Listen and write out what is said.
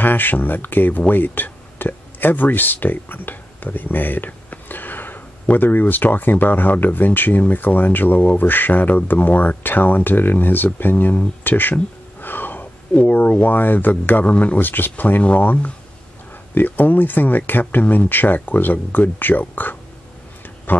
Passion that gave weight to every statement that he made. Whether he was talking about how Da Vinci and Michelangelo overshadowed the more talented, in his opinion, Titian, or why the government was just plain wrong, the only thing that kept him in check was a good joke.